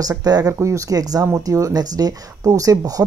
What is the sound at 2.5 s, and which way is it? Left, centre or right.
Speech, right.